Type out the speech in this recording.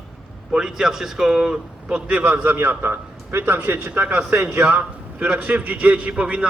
Policja wszystko pod dywan zamiata. Pytam się, czy taka sędzia, która krzywdzi dzieci, powinna